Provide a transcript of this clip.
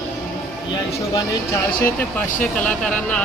या हिशोबाने 400 ते 500 कलाकारांना.